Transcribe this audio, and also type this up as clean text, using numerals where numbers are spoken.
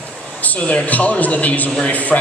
So their colors that they use are very fresh.